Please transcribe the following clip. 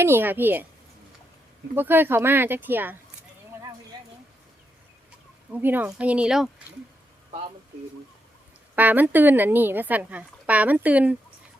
นี่ค่ะพี่ บ่เคยเข้ามาจักเที่ย พี่น้องพญานี่แล้ว ปลามันตื่น ปลามันตื่นอันนี้ว่าสั่นค่ะปลามันตื่น